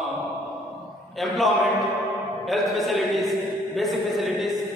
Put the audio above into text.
Employment, health facilities, basic facilities.